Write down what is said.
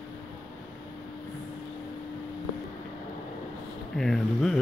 And